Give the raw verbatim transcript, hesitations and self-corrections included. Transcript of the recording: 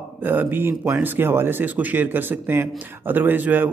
भी इन पॉइंट्स के हवाले से इसको शेयर कर सकते हैं। अदरवाइज़ जो है।